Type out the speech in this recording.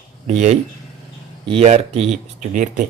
DIERTE, സ്റ്റുഡിയർത്തെ.